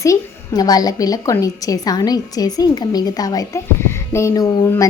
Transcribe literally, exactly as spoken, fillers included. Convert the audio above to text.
వాళ్ళకి వీళ్ళకి కొన్ని ఇచ్చేసాను. ఇచ్చేసి ఇంకా మిగతావైతే నేను.